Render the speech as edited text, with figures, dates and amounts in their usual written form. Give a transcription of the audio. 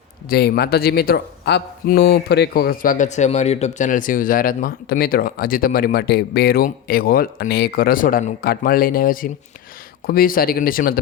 જય માતાજી મિત્રો, આપનું ફરી એક વખત સ્વાગત છે અમારી યુટ્યુબ ચેનલ શિવ જાહેરાતમાં. તો મિત્રો, આજે તમારી માટે બે રૂમ, એક હોલ અને એક રસોડાનું કાટમાળ લઈને આવ્યા છીએ. ખૂબ જ સારી કન્ડિશનમાં.